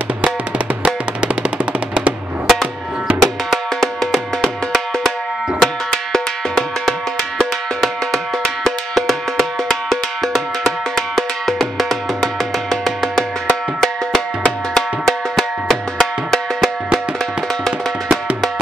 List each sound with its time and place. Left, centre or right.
0.8 s drum: right
2.4 s music: centre
3.1 s drum: right
3.8 s music: centre